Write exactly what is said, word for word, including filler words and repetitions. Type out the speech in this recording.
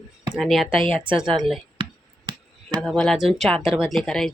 आणि आता ह्याचं चाललं आहे. आता मला अजून चादर बदली करायची.